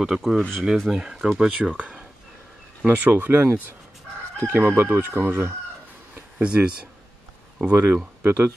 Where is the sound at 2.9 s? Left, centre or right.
Right.